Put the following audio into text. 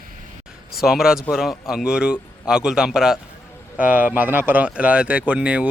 సోమరాజపురం, అంగూరు, ఆకుల తంపర, మదనాపురం ఇలా అయితే కొన్ని.